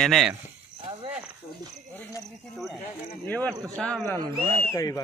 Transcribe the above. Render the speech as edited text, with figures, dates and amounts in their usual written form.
ने। ये बार तो सामने मत कई।